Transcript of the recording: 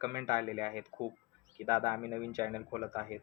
Comment आलेले आहेत खूप की दादा, आम्ही नवीन चॅनल खोलत आहेत.